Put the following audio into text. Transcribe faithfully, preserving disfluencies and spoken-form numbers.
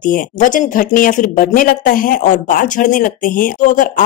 है। वजन घटने या फिर बढ़ने लगता है और बाल झड़ने लगते हैं। तो अगर।